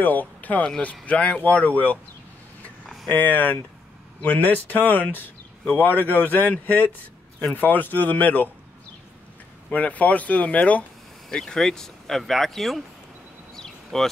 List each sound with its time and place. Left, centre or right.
0.0 s speech: left
3.1 s speech: left
9.7 s speech: left
11.2 s speech: centre
13.9 s speech: centre